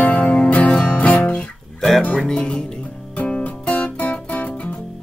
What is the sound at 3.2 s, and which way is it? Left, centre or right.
Music, left.